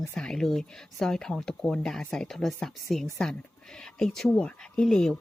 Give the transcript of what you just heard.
สายเลยสร้อยทองตะโกนด่าใส่โทรศัพท์เสียงสั่น ไอ้ชั่ว ไอ้เลว